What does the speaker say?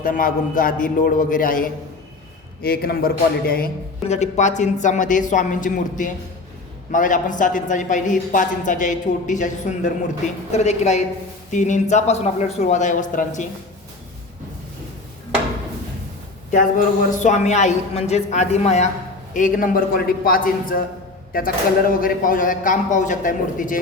तर मागून गादी लोड वगैरे आहे. एक नंबर क्वालिटी आहे. साठी 5 इंचामध्ये स्वामींची मूर्ती. मग आपण 7 इंचाची पाहिली, ही 5 इंचाची आहे. छोटीशी अशी सुंदर मूर्ती तर देखील आहे. 3 इंचापासून आपल्याला सुरुवात आहे वस्त्रांची. त्याचबरोबर स्वामी आई म्हणजेच आदिमाया, एक number quality, 5 inch. त्याचा कलर वगैरे पाहू शकता, काम पाहू शकताय मूर्तीचे.